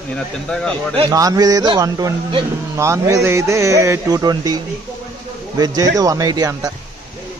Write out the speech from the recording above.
నేను అది తింటాగా అలవాటు. నాన్ వెజ్ అయితే 120, నాన్ వెజ్ అయితే 220, వెజ్ అయితే 180 అంట.